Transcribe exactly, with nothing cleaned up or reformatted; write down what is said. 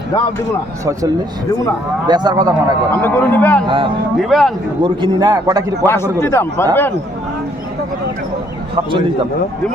দাম দিব না। ছয়চল্লিশ। দিব না। বেচার কথা মনে কর। আপনি গরু নিবেন? হ্যাঁ। নিবেন? গরু কিনি না, কটা কিনি, কটা করে? বাষট্টি দাম পারবেন? সাতচল্লিশ দাম।